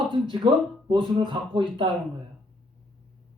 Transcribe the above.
같은 지금 모습을 갖고 있다는 거예요.